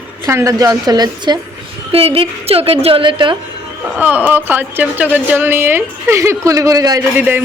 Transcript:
ঠান্ডা জল চলেছে। প্রদীপ চোখের জল এটা ও খাচ্ছে চোখের জল নিয়ে কুলি করে গায়ে যদি দেয়।